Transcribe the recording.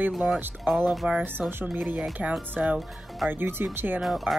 Launched all of our social media accounts, so our YouTube channel, our